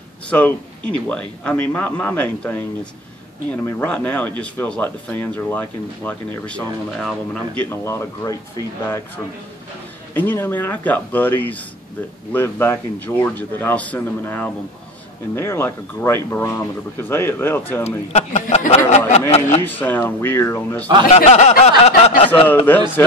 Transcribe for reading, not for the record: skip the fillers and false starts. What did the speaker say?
So anyway, I mean, my main thing is, man, I mean, right now it just feels like the fans are liking every song on the album, and I'm getting a lot of great feedback from, and you know, man, I've got buddies that live back in Georgia that I'll send them an album, and they're like a great barometer because they'll tell me, they're like, man, you sound weird on this one. So they'll tell